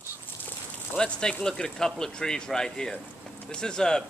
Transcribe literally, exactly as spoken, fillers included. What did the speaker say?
Well, let's take a look at a couple of trees right here. This is a